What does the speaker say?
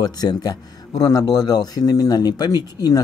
Оценка. Уран обладал феноменальной памятью и на